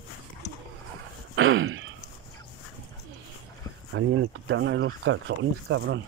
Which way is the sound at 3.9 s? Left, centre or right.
Right.